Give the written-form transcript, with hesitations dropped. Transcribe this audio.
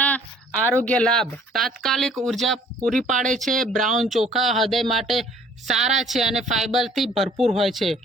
આરોગ્ય લાભ: તાત્કાલિક ઉર્જા પૂરી પાડે છે. બ્રાઉન ચોખા હૃદય માટે સારા છે અને ફાઇબરથી ભરપૂર હોય છે.